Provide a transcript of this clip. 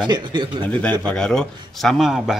Nanti tanya Pak Karo, sama.